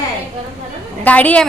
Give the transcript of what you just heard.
गाडी आहे.